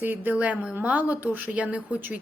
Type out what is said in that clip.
Цією дилемою. Мало того, що я не хочу.